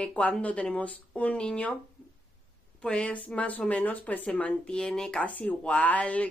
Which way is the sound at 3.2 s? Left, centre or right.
Left.